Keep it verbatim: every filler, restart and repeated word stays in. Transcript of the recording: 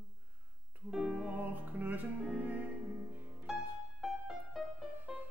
Trocknet nicht.